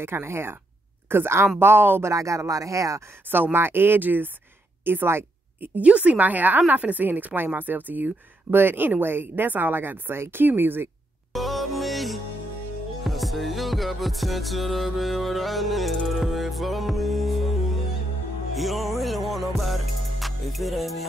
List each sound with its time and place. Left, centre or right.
0.0 s speech: right
3.5 s a woman's voice: right
5.8 s a woman's voice: centre
11.3 s music: centre
18.6 s music: centre